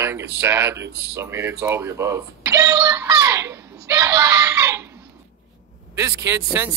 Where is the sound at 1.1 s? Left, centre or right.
Centre.